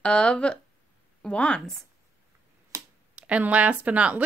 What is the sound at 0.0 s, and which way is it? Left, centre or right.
A woman's voice, centre.